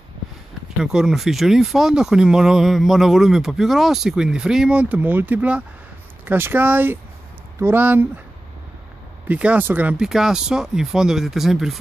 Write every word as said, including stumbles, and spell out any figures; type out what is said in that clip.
C'è ancora un ufficio lì in fondo con i mono, monovolumi un po' più grossi, quindi Fremont, Multipla, Qashqai, Touran, Picasso, Gran Picasso. In fondo vedete sempre il